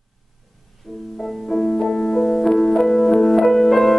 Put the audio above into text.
(no speech)